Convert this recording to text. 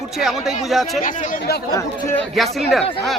ফুটছে এমনটাই বোঝা যাচ্ছে। Gas cylinder.